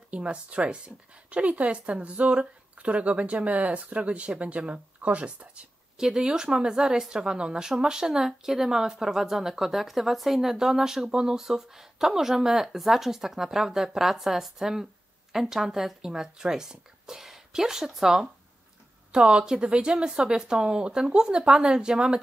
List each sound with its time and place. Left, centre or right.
0.1 s speech: right
5.9 s speech: centre